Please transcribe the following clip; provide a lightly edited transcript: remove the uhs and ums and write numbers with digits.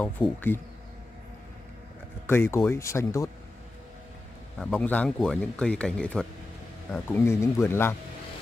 Phủ kín, cây cối xanh tốt, bóng dáng của những cây cảnh nghệ thuật cũng như những vườn lan.